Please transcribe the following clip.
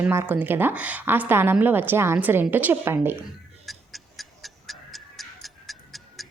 Mark ఉంది కదా, ఆ స్థానంలో వచ్చే ఆన్సర్ ఏంటో చెప్పండి.